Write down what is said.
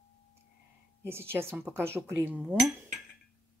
Я сейчас вам покажу клеймо.